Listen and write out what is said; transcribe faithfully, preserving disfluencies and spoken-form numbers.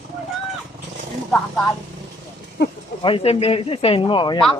Ano magkakagalit dito? O, isend, isend mo. Ayan.